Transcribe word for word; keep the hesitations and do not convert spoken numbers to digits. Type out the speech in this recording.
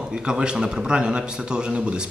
Яка вийшла на прибирання, вона після того вже не буде.